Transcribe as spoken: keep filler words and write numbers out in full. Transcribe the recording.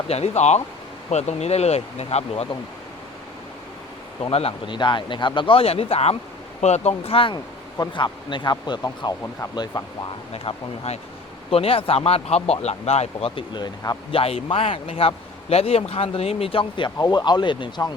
อย่างที่ สอง เปิดตรงนี้ได้เลยนะครับ หรือว่าตรง ตรงด้านหลังตัวนี้ได้นะครับ แล้วก็อย่างที่ สาม เปิดตรงข้างคนขับนะครับ เปิดตรงเข่าคนขับเลยฝั่งขวานะครับก็มีให้ ตัวนี้สามารถพับเบาะหลังได้ปกติเลยนะครับ ใหญ่มากนะครับ และที่สำคัญตัวนี้มีช่องเสียบ power outlet หนึ่งช่อง